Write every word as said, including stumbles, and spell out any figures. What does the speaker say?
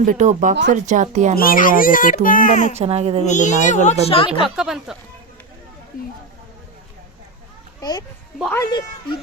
ಬಿಟ್ಟು ಬಾಕ್ಸರ್ ಜಾತಿಯ ನಾಯಿ ಆಗೈತೆ. ತುಂಬಾನೇ ಚೆನ್ನಾಗಿದೆ ಇಲ್ಲಿ ನಾಯಿಗಳು ಬಂದ್ಬಿಟ್ಟು. ಪಕ್ಕ ಬಂತು. ಬಾಲ್.